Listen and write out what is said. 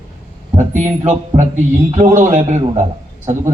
ప్రతి ఇంట్లో కూడా లైబ్రరీ ఉండాలి. చదువుకునే.